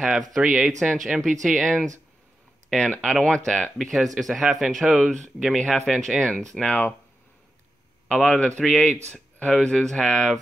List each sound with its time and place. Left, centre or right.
0.5 s speech: centre
3.7 s speech: centre
5.8 s speech: centre
6.6 s speech: left
8.1 s speech: centre